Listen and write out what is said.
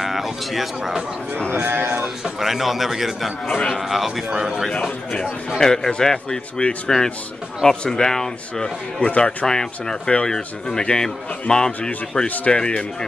I hope she is proud. But I know I'll never get it done. I'll be forever grateful. Yeah. As athletes, we experience ups and downs with our triumphs and our failures in the game. Moms are usually pretty steady and